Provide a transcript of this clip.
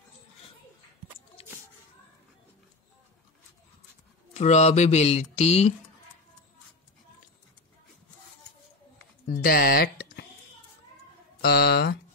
Probability that a